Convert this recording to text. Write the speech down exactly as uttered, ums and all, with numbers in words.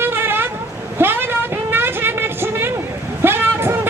Olarak hala binlerce emekçinin hayatında.